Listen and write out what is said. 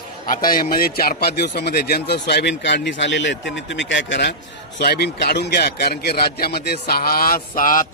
आता यामध्ये 4-5 दिवसामध्ये ज्यांचं सोयाबीन काढणीस आलेलं आहे, त्यांनी तुम्ही काय करा, सोयाबीन काढून घ्या, कारण की राज्यामध्ये 6, 7.